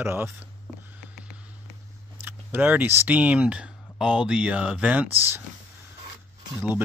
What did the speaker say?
Off. But I already steamed all the vents. There's a little bit.